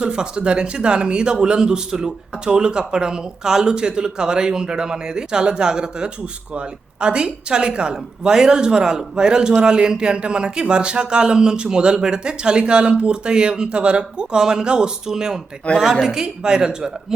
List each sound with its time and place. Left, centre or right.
0.0 s speech: centre